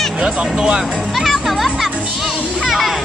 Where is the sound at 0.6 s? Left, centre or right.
Centre.